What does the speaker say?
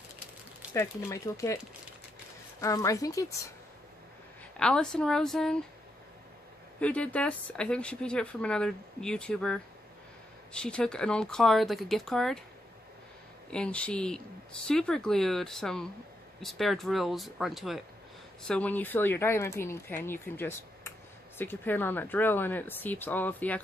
Back into my toolkit. I think it's Alison Rosen who did this. I think she picked it up from another YouTuber. She took an old card, like a gift card, and she super glued some spare drills onto it. So when you fill your diamond painting pen, you can just stick your pen on that drill and it seeps all of the